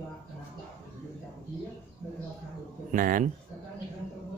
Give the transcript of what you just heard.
Nan.